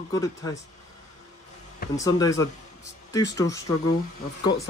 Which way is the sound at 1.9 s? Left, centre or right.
Centre.